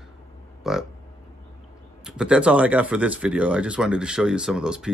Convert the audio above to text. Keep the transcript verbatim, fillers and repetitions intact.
But, but that's all I got for this video. I just wanted to show you some of those pieces.